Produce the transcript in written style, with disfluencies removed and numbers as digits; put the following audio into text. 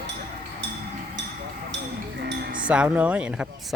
สาวน้อยนะครับ